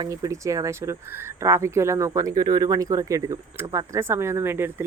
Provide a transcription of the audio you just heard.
ഇറങ്ങി പിടിച്ച് ഏകദേശം ഒരു ട്രാഫിക്കും എല്ലാം നോക്കുവാണെങ്കിൽ ഒരു മണിക്കൂറൊക്കെ എടുക്കും. അപ്പോൾ അത്രയും സമയമൊന്നും വേണ്ടി വരത്തില്ല.